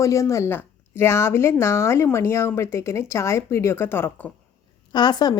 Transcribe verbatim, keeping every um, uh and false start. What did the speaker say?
പോലെയൊന്നുമല്ല. രാവിലെ നാല് മണിയാകുമ്പോഴത്തേക്കിന് ചായപ്പീടിയൊക്കെ തുറക്കും. ആ സമയം.